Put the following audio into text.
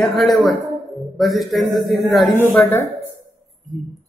खड़े हुए bus stand से तीन गाड़ी में बैठा है।